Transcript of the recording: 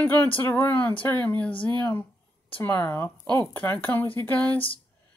I'm going to the Royal Ontario Museum tomorrow. Oh, can I come with you guys?